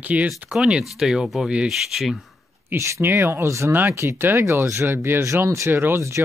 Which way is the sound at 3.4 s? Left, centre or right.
Right.